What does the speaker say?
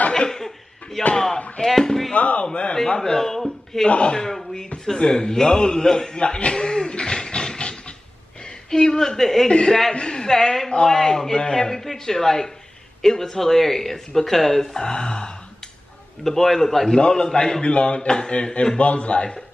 You all, every Oh, man, my bad. single picture we took, Said Lo looked like he looked the exact same way in every picture. Like, it was hilarious because the boy looked like he Lo looked like he belonged in Bug's Life.